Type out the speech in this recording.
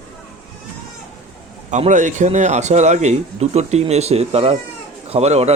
আমরা এখানে আসার আগেই দুটো টিম এসে তারা খাবারের অর্ডার।